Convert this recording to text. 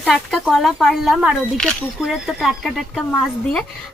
টাটকা কলা পারলাম, আর ওদিকে পুকুরে তো টাটকা টাটকা মাছ দিয়ে।